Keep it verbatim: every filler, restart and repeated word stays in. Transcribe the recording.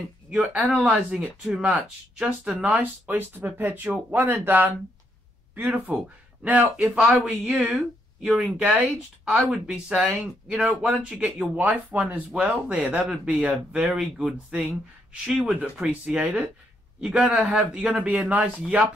You're analyzing it too much. Just a nice Oyster Perpetual, one and done. Beautiful. Now, if I were you, you're engaged, I would be saying, you know, why don't you get your wife one as well there? That would be a very good thing. She would appreciate it. You're gonna have, you're gonna be a nice yup.